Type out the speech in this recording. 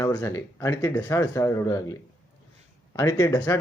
झाले आणि ते ढसाढसा रडू लागले. आणि ते ढसा.